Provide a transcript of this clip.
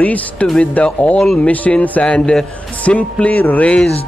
Reached with the all machines and simply raised.